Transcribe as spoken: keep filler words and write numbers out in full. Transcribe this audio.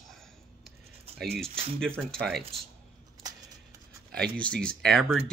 I use two different types. I use these Aberdeen.